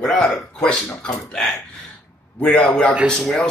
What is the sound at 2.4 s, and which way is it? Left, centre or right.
Speech, centre.